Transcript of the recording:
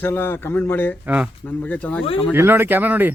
ಎಲ್ಲ ಕಮೆಂಟ್ ಮಾಡಿ. ನನ್ನ ಬಗ್ಗೆ ಚೆನ್ನಾಗಿ ಕಮೆಂಟ್. ಇಲ್ಲಿ ನೋಡಿ, ಕ್ಯಾಮ್ರಾ ನೋಡಿ.